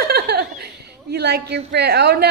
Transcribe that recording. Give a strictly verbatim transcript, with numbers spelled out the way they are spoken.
You like your friend? Oh, no.